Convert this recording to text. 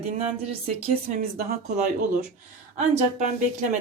Dinlendirirsek kesmemiz daha kolay olur. Ancak ben beklemeden